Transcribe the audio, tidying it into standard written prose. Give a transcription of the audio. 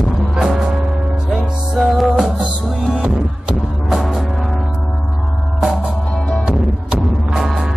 Tastes so sweet.